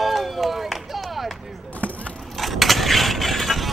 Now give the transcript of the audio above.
Oh my God, dude.